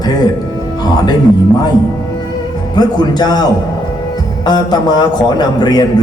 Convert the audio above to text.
เทศหาได้มีไม่ พระคุณเจ้า อาตมาขอนำเรียน